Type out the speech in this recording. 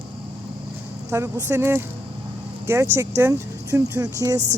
Tabii bu sene gerçekten tüm Türkiye.